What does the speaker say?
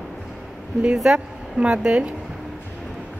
Лиза, модель.